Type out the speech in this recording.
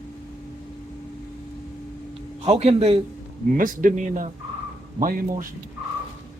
How can they misdemeanor my emotion?